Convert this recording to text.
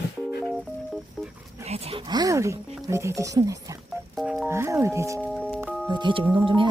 가자. 아, 우리 돼지 신났어. 아, 우리 돼지. 우리 돼지 운동 좀 해야.